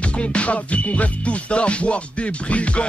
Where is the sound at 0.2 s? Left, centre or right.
Left.